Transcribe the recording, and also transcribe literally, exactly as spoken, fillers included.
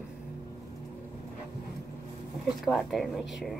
Just go out there and make sure.